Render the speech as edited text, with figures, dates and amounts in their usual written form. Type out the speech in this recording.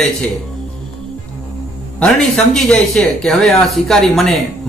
છે. હરણી સમજી જાય છે કે હવે આ શિકારી મને